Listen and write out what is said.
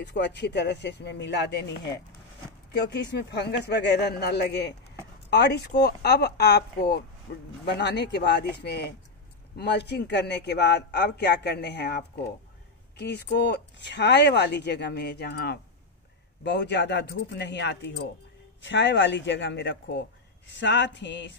इसको अच्छी तरह से इसमें मिला देनी है क्योंकि इसमें फंगस वगैरह न लगे। और इसको अब आपको बनाने के बाद, इसमें मल्चिंग करने के बाद अब क्या करने हैं आपको कि इसको छाए वाली जगह में, जहाँ बहुत ज़्यादा धूप नहीं आती हो, छाए वाली जगह में रखो। साथ ही इस